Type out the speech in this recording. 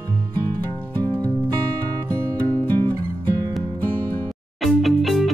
(no speech)